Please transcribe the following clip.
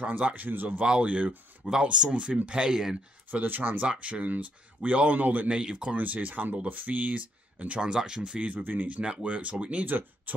Transactions of value without something paying for the transactions. We all know that native currencies handle the fees and transaction fees within each network, so it needs a